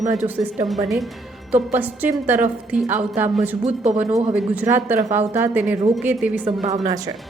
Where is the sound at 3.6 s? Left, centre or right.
Right.